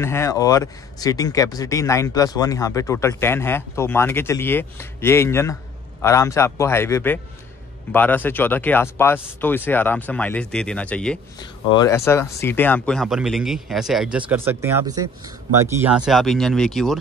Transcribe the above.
है और seating capacity 9+1 यहाँ पे टोटल 10 है। तो मान के चलिए ये इंजन आराम से आपको हाईवे पे 12 से 14 के आसपास तो इसे आराम से माइलेज दे देना चाहिए। और ऐसा सीटें आपको यहाँ पर मिलेंगी, ऐसे एडजस्ट कर सकते हैं आप इसे। बाकी यहाँ से आप इंजन वे की ओर।